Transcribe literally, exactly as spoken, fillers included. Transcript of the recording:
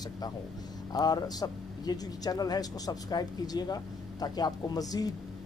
सकता हूँ। और सब ये जो चैनल है इसको सब्सक्राइब कीजिएगा ताकि आपको मज़ीद।